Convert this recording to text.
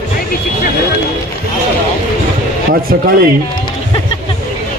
आज सकाळी.